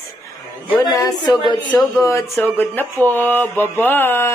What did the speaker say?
Go na, sugod, sugod, sugod na po. Bye-bye.